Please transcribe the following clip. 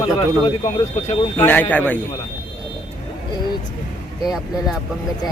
राष्ट्रवादी काँग्रेस पक्षाकडून न्याय काय पाहिजे? तुम्हाला? हेच ते आपल्याला अपंगच.